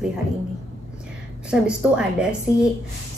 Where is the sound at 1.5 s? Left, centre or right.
Centre.